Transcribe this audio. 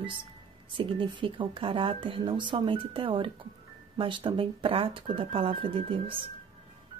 Significa o caráter não somente teórico, mas também prático da Palavra de Deus.